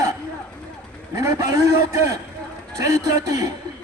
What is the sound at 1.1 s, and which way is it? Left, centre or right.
A man's voice, right.